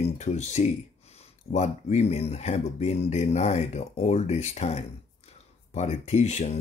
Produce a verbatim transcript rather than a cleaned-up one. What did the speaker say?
To see what women have been denied all this time. Politicians.